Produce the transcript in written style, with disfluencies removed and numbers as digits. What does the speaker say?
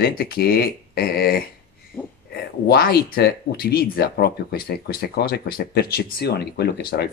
Che White utilizza proprio queste cose, queste percezioni di quello che sarà il